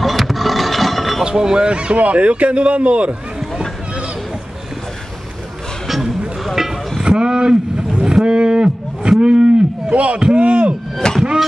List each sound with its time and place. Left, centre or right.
0.0 s a sound: centre
1.3 s speech: right
1.7 s speech: right
2.0 s a man's voice: right
6.4 s vehicle: centre
7.0 s vehicle: right
8.3 s speech: right
9.8 s a man's voice: right
11.0 s music: left